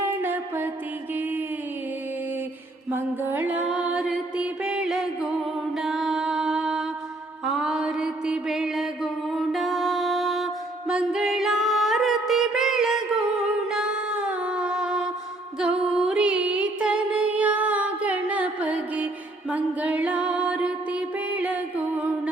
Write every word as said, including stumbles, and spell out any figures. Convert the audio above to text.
ಗಣಪತಿಗೆ ಮಂಗಳಾರತಿ ಬೆಳಗೋಣ, ಆರತಿ ಬೆಳಗೋಣ, ಮಂಗಳಾರತಿ ಬೆಳಗೋಣ. ಗೌರಿ ತನಯ ಗಣಪಗೆ ಮಂಗಳಾರತಿ ಬೆಳಗೋಣ.